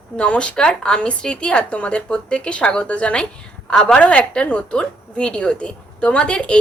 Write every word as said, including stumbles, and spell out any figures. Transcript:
নমস্কার, আমি স্মৃতি আর তোমাদের প্রত্যেককে স্বাগত জানাই আবারও একটা নতুন ভিডিওতে। তোমাদের এই।